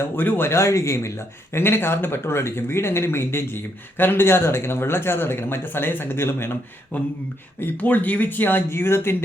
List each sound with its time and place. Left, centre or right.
0.0 s speech: left